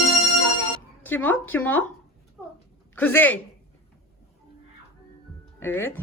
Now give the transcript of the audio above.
Kim o? Kim o? Kuzey. Evet.